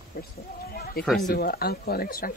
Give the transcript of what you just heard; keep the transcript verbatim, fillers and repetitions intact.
Press it. You can do an alcohol extraction.